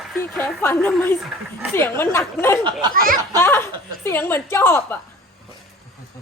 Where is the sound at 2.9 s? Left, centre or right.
Right.